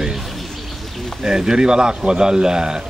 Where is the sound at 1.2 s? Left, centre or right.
Centre.